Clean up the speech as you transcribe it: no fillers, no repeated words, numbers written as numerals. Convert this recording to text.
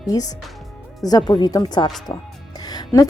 із заповітом царства. На